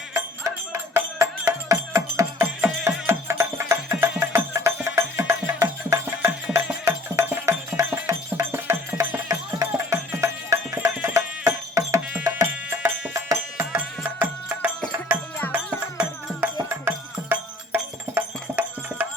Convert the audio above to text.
எவ்வளோ நேரம் எடுக்கணும்னு தெரியல.